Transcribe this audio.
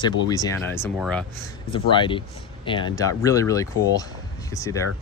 Sabal Louisiana is a variety, and really, really cool. You can see there.